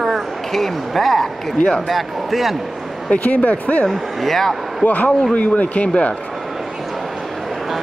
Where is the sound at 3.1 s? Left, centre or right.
Left.